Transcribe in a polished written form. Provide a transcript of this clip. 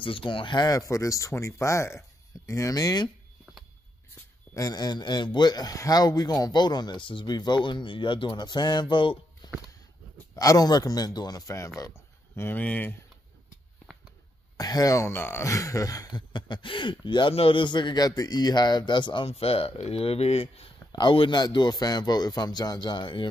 Is gonna have for this 25. You know what I mean? And what? How are we gonna vote on this? Is we voting? Y'all doing a fan vote? I don't recommend doing a fan vote. You know what I mean? Hell nah. Y'all know this nigga got the E-Hive. That's unfair. You know what I mean? I would not do a fan vote if I'm John John. You know